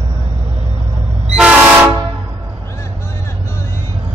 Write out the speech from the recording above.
(no speech)